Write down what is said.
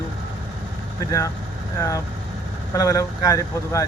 പിന്നെ പല പല കാര്യം പൊതുകാര്യം.